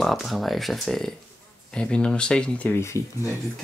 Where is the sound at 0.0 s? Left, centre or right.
Centre.